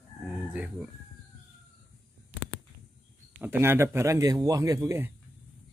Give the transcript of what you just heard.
Nggih, Bu. Tengah ada barang nggih woh nggih, Bu nggih.